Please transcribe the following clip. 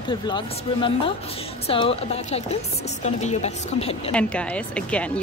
Vlogs, remember? So a bag like this is gonna be your best companion. And guys, again,